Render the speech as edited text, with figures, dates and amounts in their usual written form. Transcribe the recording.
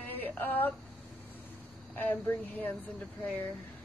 Up and bring hands into prayer.